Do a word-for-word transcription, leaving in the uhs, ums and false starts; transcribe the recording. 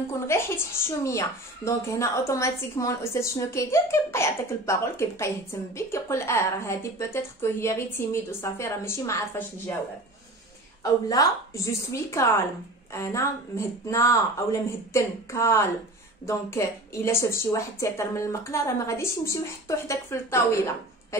نكون غير حيت حشوميه. Donc هنا automatiquement الأستاذ شنو كيدير؟ كيبقى يعطيك la parole، كيبقى يهتم بك، كيقول آه راه هادي peut-être que هي غير timide وصافي، راه ماشي ما عارفاش الجواب. أو لا je suis calme، أنا مهدنه اولا مهدن، calme. Donc الا شاف شي واحد تيطير من المقله راه ما غاديش يمشي ويحطو حداك في الطاولة.